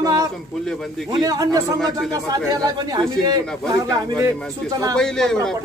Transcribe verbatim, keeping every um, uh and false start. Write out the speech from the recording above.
खुल्यो भनेदेखि हुने अन्य सङ्गठनका साथीहरूलाई पनि हामीले उहाँहरूलाई हामीले सूचना। सबैले एउटा।